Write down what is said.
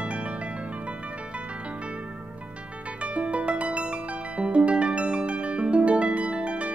(no speech)